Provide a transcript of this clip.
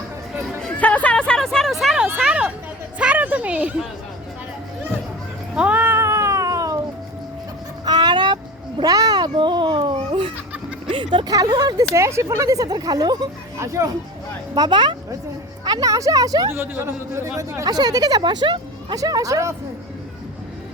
ছাড়ো ছাড়ো ছাড়ো ছাড়ো ছাড়ো ছাড়ো ছাড়ো তুমি। Wow! আরা ব্রাভো। তোর খালু আর দিছে, শিপনা দিছে তোর খালু। আসো। বাবা আর না, আসো আসো আসো, এদিকে যাবো, আসো আসো আসো।